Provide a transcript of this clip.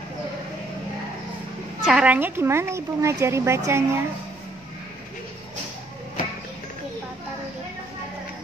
Caranya gimana Ibu ngajari bacanya? Dipotong, dipotong.